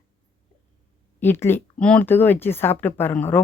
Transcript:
இட்லி மூணுத்துக்கும் வச்சு சாப்பிட்டு பாருங்கள்.